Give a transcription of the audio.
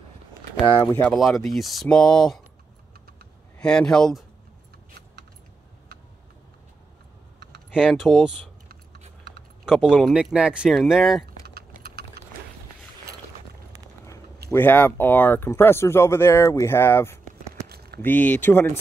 We have a lot of these small handheld hand tools, a couple little knickknacks here and there. We have our compressors over there. We have the 200.